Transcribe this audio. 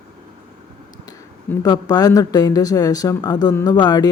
ഇനി പപ്പായ ഒന്ന് ഇട്ടതിന്റെ ശേഷം അതൊന്ന് വാടി.